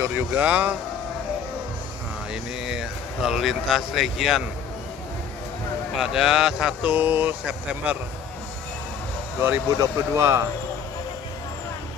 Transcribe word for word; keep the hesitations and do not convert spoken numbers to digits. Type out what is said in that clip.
Juga. Nah, ini lalu lintas Legian pada satu September dua ribu dua puluh dua.